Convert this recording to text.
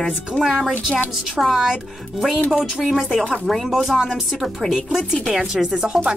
There's Glamour Gems Tribe, Rainbow Dreamers, they all have rainbows on them, super pretty. Glitzy Dancers, there's a whole bunch.